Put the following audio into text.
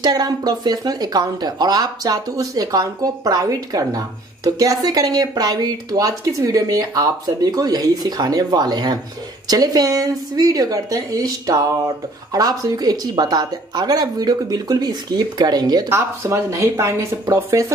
Instagram professional account है और आप चाहते हो उस अकाउंट को प्राइवेट करना, तो कैसे करेंगे प्राइवेट, तो आज की इस वीडियो में आप सभी को यही सिखाने वाले हैं। चलिए फ्रेंड्स वीडियो करते हैं स्टार्ट। और आप सभी को एक चीज बताते हैं, अगर आप वीडियो को बिल्कुल भी स्किप करेंगे तो आप समझ नहीं पाएंगे इसे प्रोफेशनल।